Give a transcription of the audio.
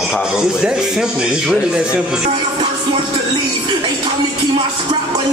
It's that simple. It's really that simple. First ones to leave. They told me keep my strap, but.